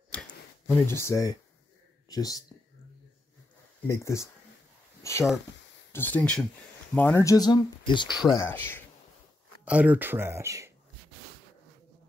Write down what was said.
Let me just say, just make this sharp distinction. Monergism is trash. Utter trash.